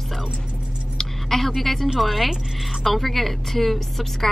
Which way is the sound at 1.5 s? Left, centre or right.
Centre.